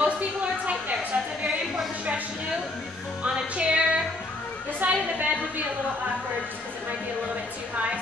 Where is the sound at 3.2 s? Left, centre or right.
Right.